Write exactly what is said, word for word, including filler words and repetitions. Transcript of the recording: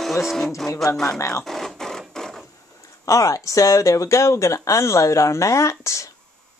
Listening to me run my mouth. All right, so there we go. We're gonna unload our mat.